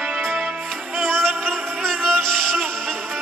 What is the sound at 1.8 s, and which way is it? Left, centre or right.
Music, centre.